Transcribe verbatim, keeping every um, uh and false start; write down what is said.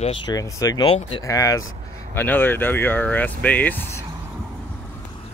Pedestrian signal. It has another W R S base.